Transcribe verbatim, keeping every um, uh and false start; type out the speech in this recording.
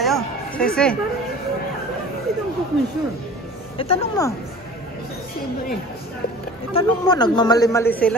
Tayo, sese. Hindi daw ko sure. Eh, tanong mo. Sino eh? Eh, tanong mo, nagmamali-mali sila.